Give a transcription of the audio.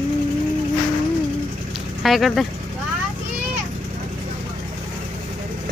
ହାଏ କରିଦେ।